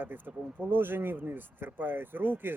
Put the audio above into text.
В такому положенні, в них затерпають руки.